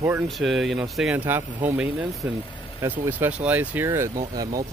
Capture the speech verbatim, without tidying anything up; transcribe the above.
Important to, you know, stay on top of home maintenance, and that's what we specialize here at Multi.